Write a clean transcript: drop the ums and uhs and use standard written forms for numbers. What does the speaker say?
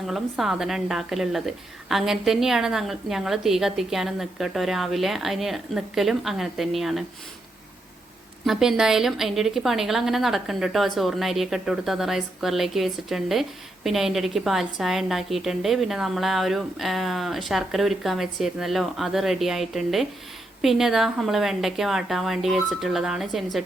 സാധനം ഉണ്ടാക്കലുള്ളത്. അങ്ങനെ തന്നെയാണ് ഞങ്ങൾ തീ കത്തിക്കാനും നിൽക്കുക കേട്ടോ. രാവിലെ അതിന് നിൽക്കലും അങ്ങനെ തന്നെയാണ്. അപ്പോൾ എന്തായാലും അതിന്റെ ഇടയ്ക്ക് പണികൾ അങ്ങനെ നടക്കുന്നുണ്ട് കേട്ടോ. ചോറിന് അരിയൊക്കെ ഇട്ട് കൊടുത്ത് അത് റൈസ് കുക്കറിലേക്ക് വെച്ചിട്ടുണ്ട്. പിന്നെ അതിന്റെ ഇടയ്ക്ക് പാൽച്ചായ ഉണ്ടാക്കിയിട്ടുണ്ട്. പിന്നെ നമ്മൾ ആ ഒരു ശർക്കര ഉരുക്കാൻ വെച്ചിരുന്നല്ലോ, അത് റെഡി ആയിട്ടുണ്ട്. പിന്നെ ഇതാ നമ്മൾ വെണ്ടയ്ക്ക വാട്ടാൻ വേണ്ടി വെച്ചിട്ടുള്ളതാണ്. ചെനച്ചട്ടി.